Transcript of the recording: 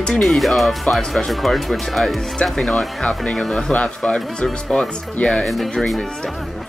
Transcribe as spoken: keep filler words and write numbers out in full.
I do need uh, five special cards, which uh, is definitely not happening in the last five reserve spots. Yeah, and the dream is done.